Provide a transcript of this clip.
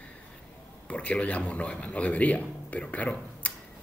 ¿Por qué lo llamo noema? No debería, pero claro,